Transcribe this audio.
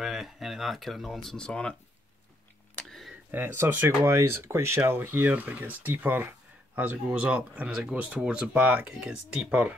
Any of that kind of nonsense on it. Substrate wise, quite shallow here, but it gets deeper as it goes up, and as it goes towards the back, it gets deeper.